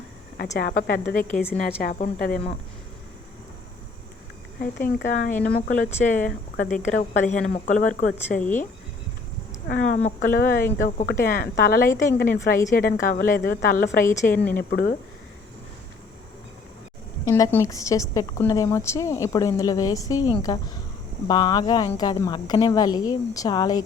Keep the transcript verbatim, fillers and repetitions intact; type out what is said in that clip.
ఆ చేప పెద్దదే, కేజీన్నర చేప ఉంటుందేమో. అయితే ఇంకా ఎన్ని ముక్కలు వచ్చాయి, ఒక దగ్గర ఒక పదిహేను ముక్కల వరకు వచ్చాయి. ముక్కలు ఇంకా ఒక్కొక్కటి తలలు అయితే ఇంకా నేను ఫ్రై చేయడానికి అవ్వలేదు, తలలు ఫ్రై చేయను నేను ఎప్పుడు. ఇందాక మిక్స్ చేసి పెట్టుకున్నదేమొచ్చి ఇప్పుడు ఇందులో వేసి ఇంకా బాగా ఇంకా అది మగ్గనివ్వాలి. చాలా.